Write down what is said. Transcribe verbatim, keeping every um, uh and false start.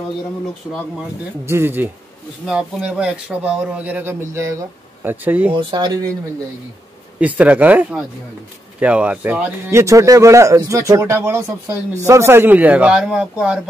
वगैरह में लोग सुराख मारते हैं। जी जी जी। उसमें आपको मेरे पास एक्स्ट्रा पावर वगैरह का मिल जाएगा। अच्छा जी। और सारी रेंज मिल जाएगी। इस तरह का है। हाँ जी हाँ जी। क्या बात है। ये छोटे बड़ा, इसमें छोटा बड़ा सब साइज मिल जाएगा, सब साइज मिल जाएगा। दीवार में आपको आर।